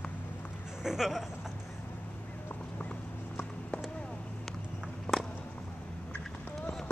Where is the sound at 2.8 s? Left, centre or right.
Centre.